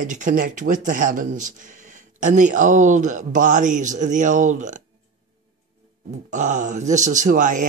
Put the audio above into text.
To connect with the heavens and the old bodies, the old this is who I